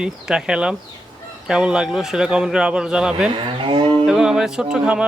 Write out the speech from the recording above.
দেখালাম, কেমন লাগলো সেটা কমেন্ট করে আবার জানাবেন। এবং আমার এই ছোট্ট খামার।